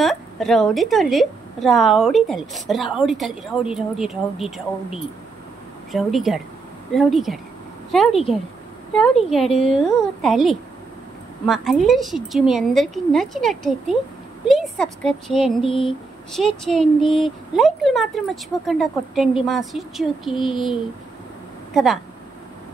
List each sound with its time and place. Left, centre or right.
0.0 s a woman's voice: centre
15.6 s a sound: centre
16.3 s a woman's voice: centre